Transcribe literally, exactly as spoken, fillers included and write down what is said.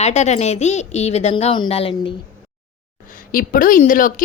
Batter అనేది ఈ విధంగా ఉండాలండి. ఇప్పుడు ఇందులోకి.